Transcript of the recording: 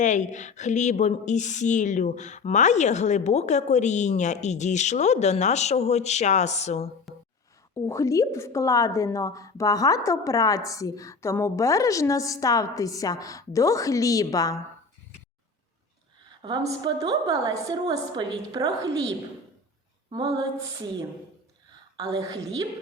Хлібом і сіллю має глибоке коріння і дійшло до нашого часу. У хліб вкладено багато праці, тому бережно ставтеся до хліба. Вам сподобалась розповідь про хліб? Молодці! Але хліб